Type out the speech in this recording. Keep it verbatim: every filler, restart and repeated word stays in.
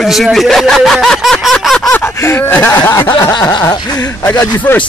You should be. Yeah, yeah, yeah. I got you first.